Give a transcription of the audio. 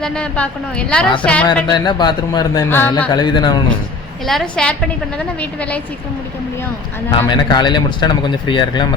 தானே பார்க்கணும். எல்லாரும் ஷேர் பாத்திரமா இருந்தா என்ன, பாத்ரூமா இருந்தா என்ன, எல்லாம் கழுவி தானே ஆகணும். எல்லாரும் ஷேர் பண்ணி பண்ணா தானே வீட்டு வேலையை சீக்கிரம் முடிக்க முடியும். அதனால ஆமா, ஏன்னா காலையில முடிச்சிட்டா நம்ம கொஞ்சம் ஃப்ரீயா இருக்கலாம்.